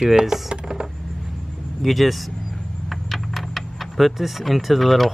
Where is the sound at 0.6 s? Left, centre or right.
Right.